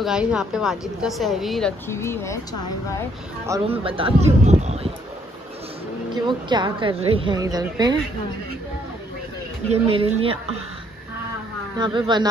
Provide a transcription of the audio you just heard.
Guys यहाँ पे वाजिद का सहरी रखी हुई है चाय वाय, और वो मैं बताती हूँ कि वो क्या कर रही है इधर पे। ये मेरे लिए यहाँ पे बना।